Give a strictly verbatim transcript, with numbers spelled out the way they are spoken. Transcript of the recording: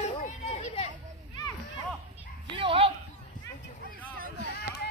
Gio, help!